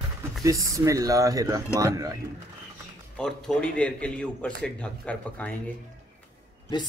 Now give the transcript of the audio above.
बिस्मिल्लाहिर्रहमानिर्रहीम। और थोड़ी देर के लिए ऊपर से ढककर पकाएंगे।